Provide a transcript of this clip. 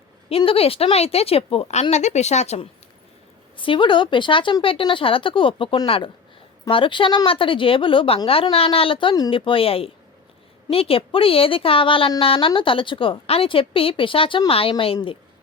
ఇందుకు ఇష్టమైతే చెప్పు అన్నది పిశాచం. శివుడు పిశాచం పెట్టిన షరతుకు ఒప్పుకున్నాడు. మరుక్షణం అతడి జేబులు బంగారు నాణాలతో నిండిపోయాయి. నీకెప్పుడు ఏది కావాలన్నా నన్ను తలుచుకో అని చెప్పి పిశాచం మాయమైంది.